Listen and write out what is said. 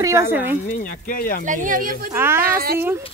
Arriba se ve. La niña aquella, La niña bien bonita. Ah, sí.